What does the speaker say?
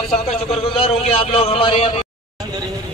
सबका शुक्रगुजार होंगे आप लोग हमारे।